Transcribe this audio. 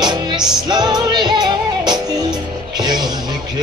Slowly. Kill me, kill.